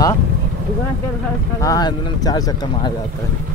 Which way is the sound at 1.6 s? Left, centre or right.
Centre.